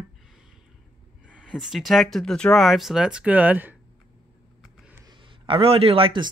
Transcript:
It's detected the drive, so that's good. I really do like this